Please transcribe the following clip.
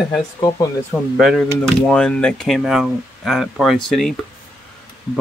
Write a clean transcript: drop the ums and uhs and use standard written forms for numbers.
The head sculpt on this one better than the one that came out at Party City.